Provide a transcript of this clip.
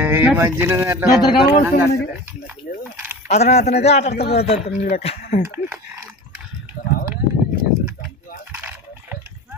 అతనైతే ఆట ఆడుతాడు.